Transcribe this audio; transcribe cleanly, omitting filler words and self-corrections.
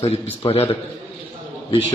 Царит беспорядок. Вещи.